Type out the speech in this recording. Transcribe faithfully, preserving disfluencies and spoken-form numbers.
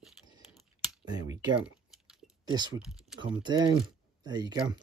There we go. This would come down. There you go.